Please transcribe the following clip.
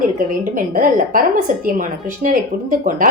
இருக்க வேண்டும் என்பதல்ல. பரம சத்தியமான கிருஷ்ணரை புரிந்து கொண்டால்.